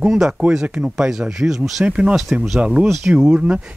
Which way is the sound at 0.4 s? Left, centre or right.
Centre.